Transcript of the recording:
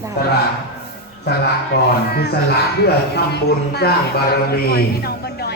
สละก่อนคือสละเพื่อทำบุญสร้างบารมี ให้น้องบนดอย